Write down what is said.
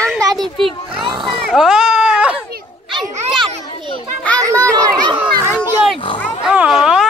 I'm Daddy Pig. Oh. I'm Daddy Pig. I'm Mommy Pig. I'm George. Aww.